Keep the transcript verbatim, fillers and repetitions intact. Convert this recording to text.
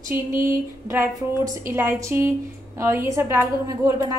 चीनी, dry fruits, इलायची और ये सब डालकर मैं घोल बना।